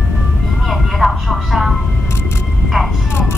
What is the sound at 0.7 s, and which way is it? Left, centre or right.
Vehicle, centre.